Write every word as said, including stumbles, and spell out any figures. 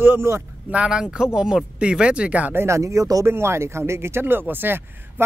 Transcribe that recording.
Ươm luôn, la răng không có một tì vết gì cả. Đây là những yếu tố bên ngoài để khẳng định cái chất lượng của xe. Và